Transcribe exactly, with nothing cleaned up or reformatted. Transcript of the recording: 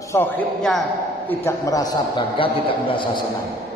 Sohibnya tidak merasa bangga, tidak merasa senang.